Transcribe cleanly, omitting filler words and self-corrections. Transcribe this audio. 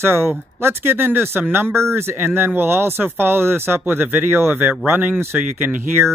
So let's get into some numbers, and then we'll also follow this up with a video of it running so you can hear